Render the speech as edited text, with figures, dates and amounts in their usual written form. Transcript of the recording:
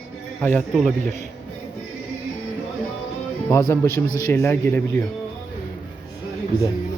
Hayatta olabilir. Bazen başımıza şeyler gelebiliyor. Bir de.